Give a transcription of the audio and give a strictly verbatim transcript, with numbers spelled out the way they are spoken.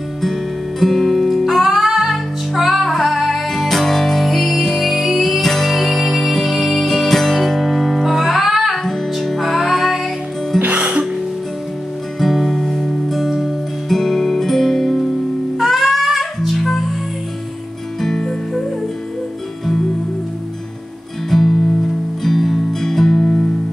I try. I try. I try.